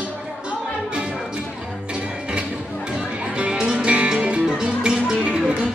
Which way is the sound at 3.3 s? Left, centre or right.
Right.